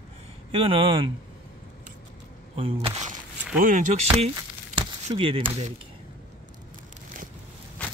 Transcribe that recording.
이거는 어이구, 보이는 즉시 죽여야 됩니다. 이렇게.